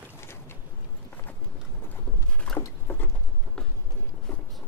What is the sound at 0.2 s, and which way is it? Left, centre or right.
Boat, left.